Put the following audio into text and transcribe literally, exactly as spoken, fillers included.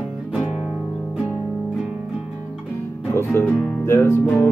'Cause the Desmond.